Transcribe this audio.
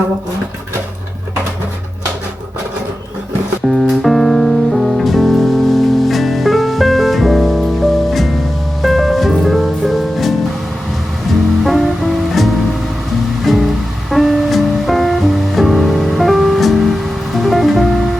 Ko.